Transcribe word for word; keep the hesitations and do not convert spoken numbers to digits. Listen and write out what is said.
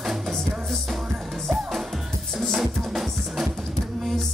These girls just wanna.